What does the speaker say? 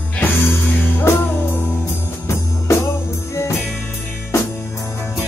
Oh, I'm home again.